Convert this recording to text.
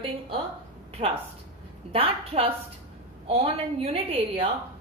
A truss. That truss on a unit area.